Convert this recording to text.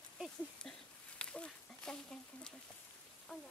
Ôi.